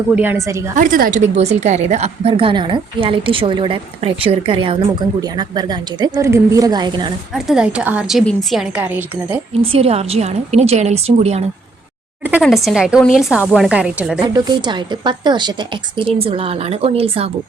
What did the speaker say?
കൂടിയാണ് സരിക. അടുത്തതായിട്ട് ബിഗ് ബോസിൽ കയറിയത് അക്ബർ ഖാനാണ്. റിയാലിറ്റി ഷോയിലൂടെ പ്രേക്ഷകർക്ക് അറിയാവുന്ന മുഖം കൂടിയാണ് അക്ബർ ഖാന്റേത്. ഒരു ഗംഭീര ഗായകനാണ്. അടുത്തതായിട്ട് RJ ബിൻസിയാണ് കയറിയിരിക്കുന്നത്. ബിൻസി ഒരു RJ ആണ്, പിന്നെ ജേർണലിസ്റ്റും കൂടിയാണ്. അടുത്ത കണ്ടസ്റ്റന്റ് ആയിട്ട് ഒണിയൽ സാബു ആണ് കയറിയിട്ടുള്ളത്. അഡ്വക്കേറ്റ് ആയിട്ട് 10 വർഷത്തെ എക്സ്പീരിയൻസ് ഉള്ള ആളാണ് ഒണിയൽ സാബു.